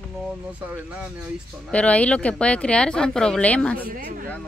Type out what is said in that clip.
No sabe nada, ni ha visto nada. Pero ahí lo que puede crear son problemas.